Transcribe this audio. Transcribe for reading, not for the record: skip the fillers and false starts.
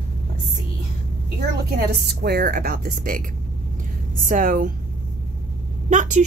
Let's see. You're looking at a square about this big. So not too